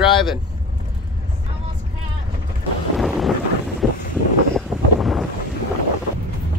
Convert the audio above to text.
Driving. Almost crashed.